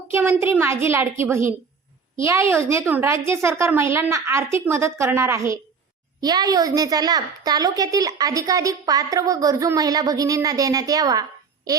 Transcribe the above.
मुख्यमंत्री माझी लाडकी बहीण या योजनेतून राज्य सरकार महिलांना आर्थिक मदत करणार आहे. या योजनेचा लाभ तालुक्यातील अधिकाधिक पात्र व गरजू महिला भगिनींना देण्यात यावा.